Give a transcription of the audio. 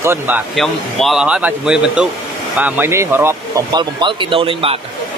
គុណបាទខ្ញុំវល់ហើយបាទជាមួយបន្ទុកបាទមិញនេះរាប់7 7គេដូរលេងបាទ។